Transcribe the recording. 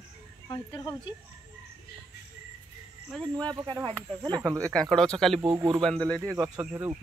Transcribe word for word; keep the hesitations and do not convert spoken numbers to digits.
ହଁ, ଭିତରେ ହଉଛି। ମତେ ନୂଆ ପ୍ରକାର ଭାଜି ତାକୁ ହେଲା। ଦେଖନ୍ତୁ, ଏ କାଙ୍କଡ଼ ଗଛ କାଲି ବୋଉ ଗୋରୁ ବାନ୍ଧିଦେଲେ ଏଠି, ଏ ଗଛ ଦେହରେ।